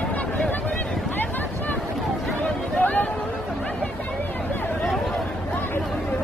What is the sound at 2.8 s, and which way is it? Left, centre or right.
Chatter, left.